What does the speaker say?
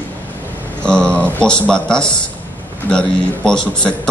Pos batas dari pos subsektor.